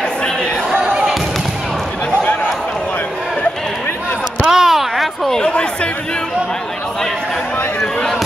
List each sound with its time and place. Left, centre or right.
0.8 s thump: centre
4.5 s a sound: centre
5.5 s chatter: left